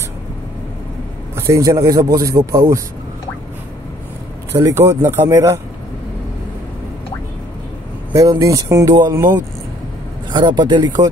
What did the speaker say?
Pasensya na kayo sa boses ko, paus. Sa likod na camera. Meron din siyang dual mode. Harap at likod.